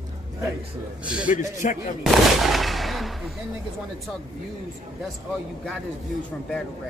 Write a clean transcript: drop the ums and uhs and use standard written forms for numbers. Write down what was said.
Niggas check everything. And then niggas want to talk views. That's all you got is views from battle rap.